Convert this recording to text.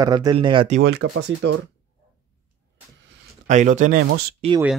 Agarrar del negativo del capacitor. Ahí lo tenemos y voy a